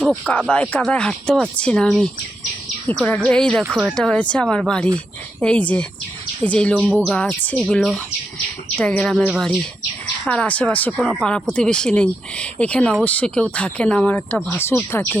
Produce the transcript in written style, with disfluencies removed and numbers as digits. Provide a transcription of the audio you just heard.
পুরো কাদায় কাদায় হাঁটতে পারছি না আমি, কী করে হাঁটবো। এই দেখো, এটা হয়েছে আমার বাড়ি। এই যে এই লম্বু গাছ, এগুলো এটা গ্রামের বাড়ি। আর আশেপাশে কোনো পাড়া প্রতিবেশী নেই এখানে, অবশ্য কেউ থাকে না। আমার একটা ভাসুর থাকে।